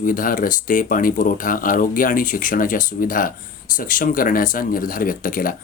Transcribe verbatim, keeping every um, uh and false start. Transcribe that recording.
सुविधा, रस्ते, पाणीपुरवठा, आरोग्य आणि शिक्षणाच्या सुविधा सक्षम करण्याचा निर्धार व्यक्त केला.